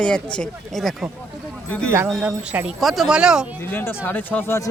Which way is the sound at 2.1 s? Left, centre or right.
Centre.